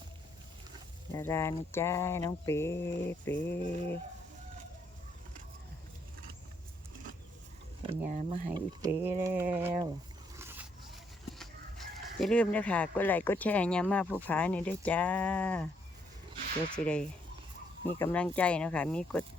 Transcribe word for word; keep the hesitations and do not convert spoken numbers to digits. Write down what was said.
ดารานะจ้าน้องเป๋เป๋ ให้ยามาให้อีเป๋แล้ว อย่าลืมนะคะกดไลค์กดแชร์ยามาผู้ผานี่ด้วยจ้า เพื่อสิได้ มีกำลังใจเนาะค่ะมีกด